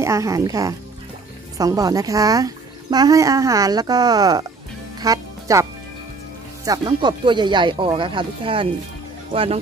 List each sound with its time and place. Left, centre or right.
0.0 s speech: centre